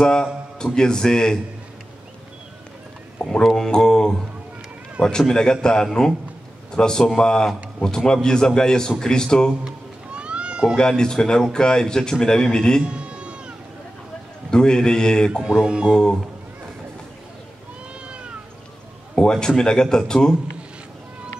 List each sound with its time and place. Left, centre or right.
0.0 s a man's voice: centre
3.2 s speech: centre
5.0 s speech: right
5.3 s a man's voice: centre
10.1 s children playing: right
10.8 s a man's voice: centre
12.8 s a sound: right
14.5 s speech: centre
15.4 s speech: right
15.9 s a man's voice: centre
18.0 s cat: right
19.1 s speech: centre